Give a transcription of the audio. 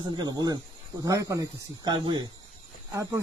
কেন বলেন? ভয়ে পালাইতেছি। কার বইয়ে? আর।